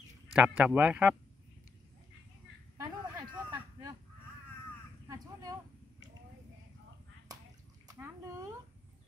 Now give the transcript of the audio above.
จับไว้ครับ ไปลูกไปหาชวดไปเร็ว หาชวดเร็ว น้ำลึก